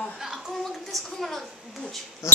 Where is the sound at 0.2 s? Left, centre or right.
Centre.